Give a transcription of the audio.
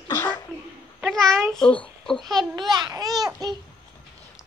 Oh.